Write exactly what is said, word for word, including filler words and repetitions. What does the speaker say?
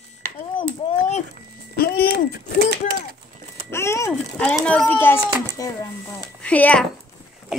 Hello, boy. My name's Cooper. My name's I don't know if you guys can hear him, but Yeah.